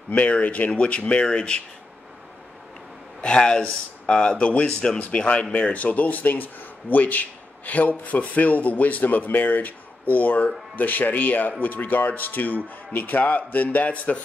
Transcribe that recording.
marriage and which marriage has the wisdoms behind marriage. So those things which help fulfill the wisdom of marriage or the Sharia with regards to Nikaah, then that's the